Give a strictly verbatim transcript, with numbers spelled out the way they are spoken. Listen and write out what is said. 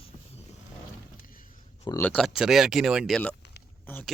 Full കച്ചറയാക്കിന് വണ്ടിയെല്ലാം. Okay.